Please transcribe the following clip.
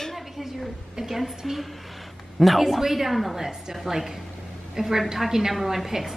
Isn't that because you're against me? No. He's way down the list of, like, if we're talking number one picks.